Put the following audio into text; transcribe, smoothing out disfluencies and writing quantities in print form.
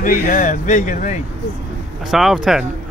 Meat, yeah, it's vegan meat. That's out of 10.